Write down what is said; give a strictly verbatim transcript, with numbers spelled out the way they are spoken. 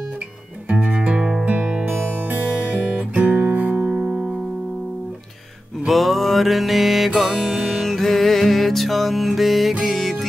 বর্ণে গন্ধে ছন্দে গীতি।